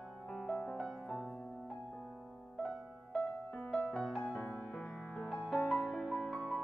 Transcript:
(no speech)